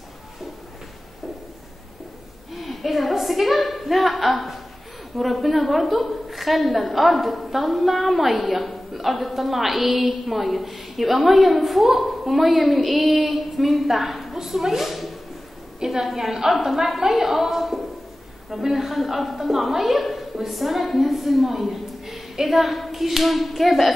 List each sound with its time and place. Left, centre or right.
2.5 s a sound: centre
5.1 s a woman's voice: centre
15.8 s a woman's voice: centre